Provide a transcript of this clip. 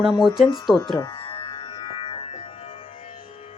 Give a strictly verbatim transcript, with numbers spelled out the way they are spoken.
ऋणमोचन स्तोत्र.